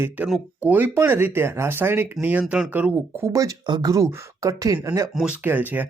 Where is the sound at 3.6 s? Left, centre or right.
Right.